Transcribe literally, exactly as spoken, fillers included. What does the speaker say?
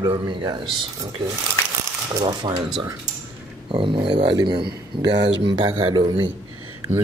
Dòmi, guys. Ok. E pa fine sa. Oh non, e pa li menm. Guys, m pa ka dòmi.